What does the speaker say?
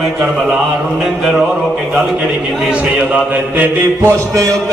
کربلا رنے تے رو رو کے ڳل کیڑھی کیتی؟ سیدہ آہدے، تیݙی پشت اتے۔